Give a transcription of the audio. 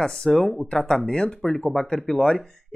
O tratamento por Helicobacter pylori.